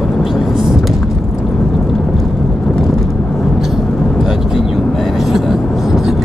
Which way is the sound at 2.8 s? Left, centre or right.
Centre.